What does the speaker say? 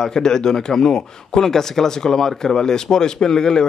Ka dhici doona Camp Nou. Kulankaasi Clasico lama arki kara baa leeyahay. Sport Spain laga leeyahay.